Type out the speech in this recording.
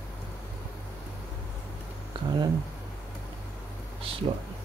Current slot.